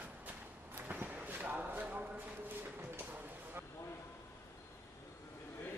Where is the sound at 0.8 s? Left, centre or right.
Right.